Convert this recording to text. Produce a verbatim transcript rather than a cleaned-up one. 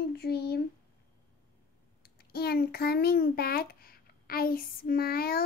Dream and coming back, I smile.